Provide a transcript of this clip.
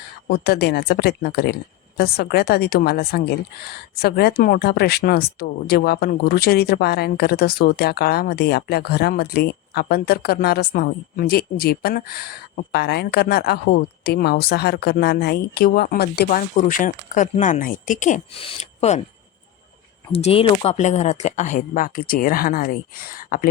उत्तर देण्याचा प्रयत्न करेल. तर सगळ्यात आधी तुम्हाला सांगेल, सगळ्यात मोठा प्रश्न असतो जेव्हा आपण गुरुचरित्र पारायण करत असतो त्या काळामध्ये आपल्या घरामधले आपण तर करणारच नाही, म्हणजे जे पण पारायण करणार आहोत ते मांसाहार करणार नाही किंवा मद्यपान पुरुष करणार नाही, ठीक आहे. पण जे लोक आपल्या घरातले आहेत बाकीचे राहणारे आपले.